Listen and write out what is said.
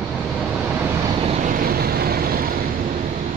(no speech)